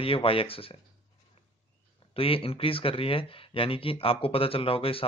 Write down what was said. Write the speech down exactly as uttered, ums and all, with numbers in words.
ये Y axis है। तो ये इंक्रीज कर रही है, यानी कि आपको पता चल रहा होगा इस।